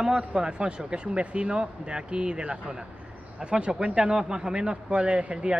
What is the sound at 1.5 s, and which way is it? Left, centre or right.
Speech, right.